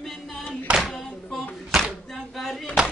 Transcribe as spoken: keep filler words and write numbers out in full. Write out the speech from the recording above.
من الأكفان شده غریب.